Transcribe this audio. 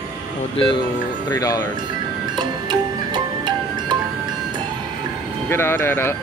We'll do $3. Get out at